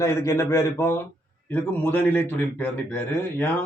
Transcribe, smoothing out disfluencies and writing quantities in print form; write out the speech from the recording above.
இதுக்கு என்ன பேர் இப்போ? இதுக்கு முதநிலை தொழில் பெயர்னு பேரு. ஏன்?